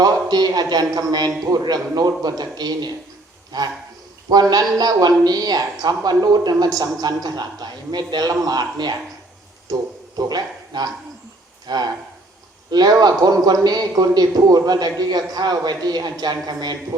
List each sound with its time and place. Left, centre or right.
0.0 s a man's voice: right
10.2 s a man's voice: right